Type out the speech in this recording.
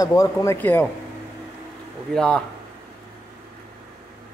Agora como é que é, ó. Vou virar.